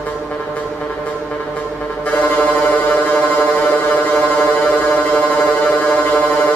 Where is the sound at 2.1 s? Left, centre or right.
Left.